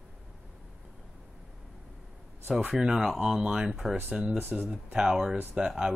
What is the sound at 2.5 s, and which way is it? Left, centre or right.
Speech, centre.